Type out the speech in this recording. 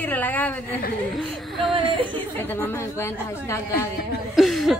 La Gaby. ¿Cómo le dice? Que tomamos en cuenta, hashtag Gaby.